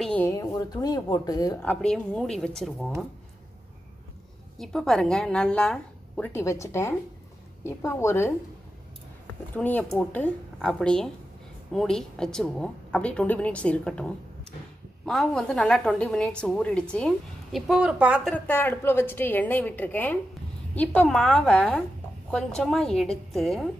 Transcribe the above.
அப்படியே ஒரு துணியை போட்டு அப்படியே மூடி வச்சுருவோம். இப்போ பாருங்கள், நல்லா உருட்டி வச்சுட்டேன். இப்போ ஒரு துணியை போட்டு அப்படியே மூடி வச்சுருவோம். அப்படியே 20 மினிட்ஸ் இருக்கட்டும். மாவு வந்து நல்லா 20 மினிட்ஸ் ஊறிடுச்சு. இப்போ ஒரு பாத்திரத்தை அடுப்பில் வச்சுட்டு எண்ணெய் விட்டுருக்கேன். இப்போ மாவை கொஞ்சமாக எடுத்து.